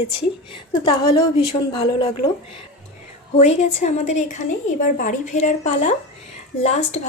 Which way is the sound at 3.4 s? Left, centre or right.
Left.